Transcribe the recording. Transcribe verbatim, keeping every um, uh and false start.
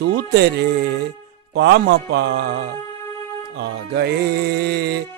तू तेरे पामपा आ गए।